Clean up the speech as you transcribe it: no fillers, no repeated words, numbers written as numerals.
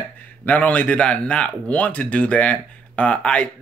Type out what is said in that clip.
Not only did I not want to do that, I